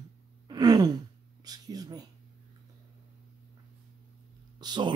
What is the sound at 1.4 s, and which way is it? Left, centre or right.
Speech, centre.